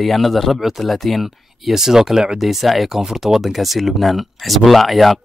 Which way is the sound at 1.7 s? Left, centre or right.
Centre.